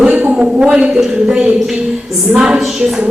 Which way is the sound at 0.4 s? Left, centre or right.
Centre.